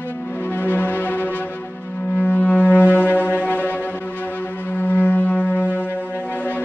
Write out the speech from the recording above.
(no speech)